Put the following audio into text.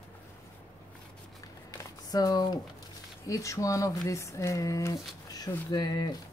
So each one of these should